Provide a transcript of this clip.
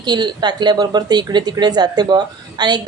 की टाकल्याबरोबर ते इकडे तिकडे जाते बा. आणि एकदा.